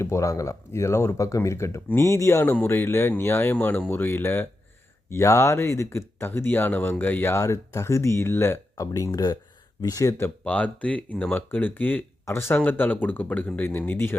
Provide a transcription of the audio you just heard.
போகிறாங்களாம். இதெல்லாம் ஒரு பக்கம் இருக்கட்டும். நீதியான முறையில், நியாயமான முறையில் யார் இதுக்கு தகுதியானவங்க, யார் தகுதி இல்லை அப்படிங்கிற விஷயத்தை பார்த்து இந்த மக்களுக்கு அரசாங்கத்தால் கொடுக்கப்படுகின்ற இந்த நிதிகள்.